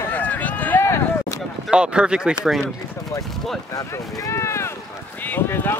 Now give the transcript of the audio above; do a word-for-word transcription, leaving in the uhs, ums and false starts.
Oh, perfectly framed. Some like what natural immunity. Okay, that.